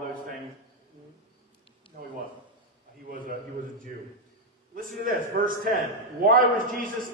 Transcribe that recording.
Those things. No, he wasn't. He was a Jew. Listen to this, verse 10. Why was Jesus